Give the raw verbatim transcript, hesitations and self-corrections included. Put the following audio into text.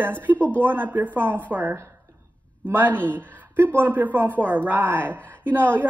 People blowing up your phone for money. People blowing up your phone for a ride. You know, you're